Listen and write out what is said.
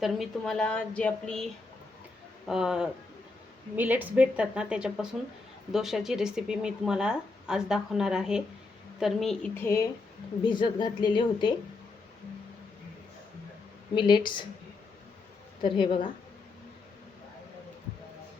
तर मी तुम्हाला जे आपली मिलेट्स भेटतात ना, त्याच्यापासून डोशाची रेसिपी मी तुम्हाला आज दाखवणार आहे. तर मी इथे भिजत घातलेले होते मिलेट्स. तर हे बघा.